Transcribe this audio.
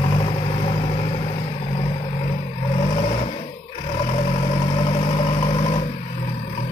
(no speech)